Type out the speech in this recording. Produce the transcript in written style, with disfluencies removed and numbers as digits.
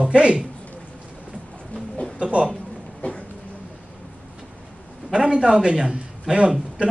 Okay. Ito po. Maraming tao ganyan. Ngayon, ito.